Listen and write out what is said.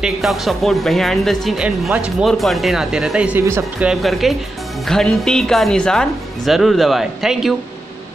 TikTok support, behind the scene and much more content आते रहता है। इसे भी सब्सक्राइब करके घंटी का निशान ज़रूर दबाएं। Thank you.